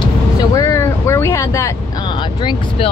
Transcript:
So where we had that drink spill.